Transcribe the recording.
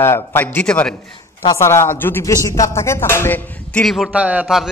Pipe দিতে পারেন। তাছাড়া যদি বেশি তার থাকে তাহলে 3-4 তার।